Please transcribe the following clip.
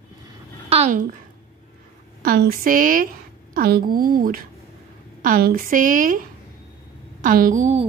अंग, अंग से अंगूर, अंग से अंगूर।